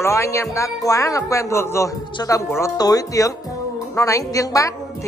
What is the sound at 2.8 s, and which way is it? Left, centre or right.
A woman's voice, left.